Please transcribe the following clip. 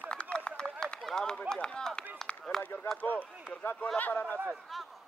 Μπράβο, παιδιά. Έλα, Γιωργάκο, Γιωργάκο, έλα παρανάσες.